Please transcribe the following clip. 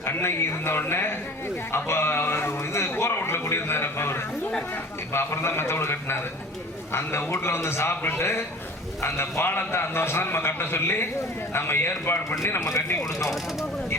கண்ணகி இருந்த உடனே அப்போ இது கூரை வீட்டில் குடியிருந்தார். அப்போ அவர் இப்போ அப்புறம் தான் மெத்த வீடு கட்டினாரு. அந்த வீட்டில் வந்து சாப்பிட்டுட்டு அந்த பாலத்தை அந்த வருஷம் நம்ம கட்ட சொல்லி நம்ம ஏற்பாடு பண்ணி நம்ம கட்டி கொடுத்தோம்.